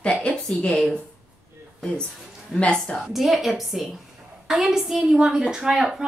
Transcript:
That Ipsy gave is messed up. Dear Ipsy, I understand you want me to try out